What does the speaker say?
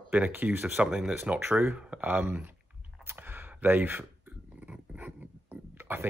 Been accused of something that's not true. They've, I think,